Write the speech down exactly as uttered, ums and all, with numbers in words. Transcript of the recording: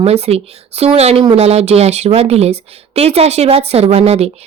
ब्राह्मण स्त्री, सून आणि मुलाला जे आशीर्वाद the less तेच आशीर्वाद सर्वांना दे.